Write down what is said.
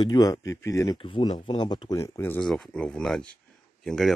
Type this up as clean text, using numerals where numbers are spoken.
Jua pilipili, yani ukivuna, mfano kama tu kwenye zoezi la uvunaji, ukiangalia.